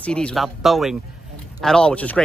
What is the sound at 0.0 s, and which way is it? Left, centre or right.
Speech, centre.